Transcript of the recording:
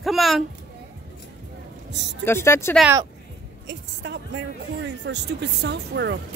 Come on. Go stretch it out. It stopped my recording for stupid software.